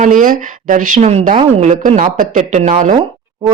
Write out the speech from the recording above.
தரிசனம் தான் உங்களுக்கு 48 நாளும்.